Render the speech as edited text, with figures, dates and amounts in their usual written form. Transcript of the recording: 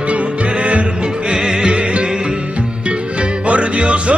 Tu querer, mujer. Por Dios.